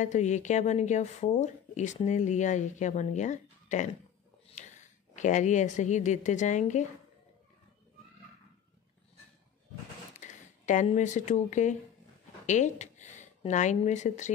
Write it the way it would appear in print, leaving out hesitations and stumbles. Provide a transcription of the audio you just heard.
तो ये क्या बन गया 4, इसने लिया, ये क्या बन गया 10। कैरी ऐसे ही देते जाएंगे। 10 में से 2 के 8, 9 में से 3।